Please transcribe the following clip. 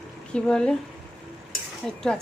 কি বলে একটু।